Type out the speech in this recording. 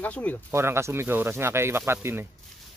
Kasumi to? Orang Kasumi ga ora sing akeh iwak patine.